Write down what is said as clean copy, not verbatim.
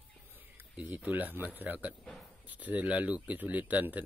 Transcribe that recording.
Disitulah masyarakat selalu kesulitan.